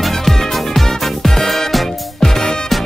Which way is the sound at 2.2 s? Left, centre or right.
Centre.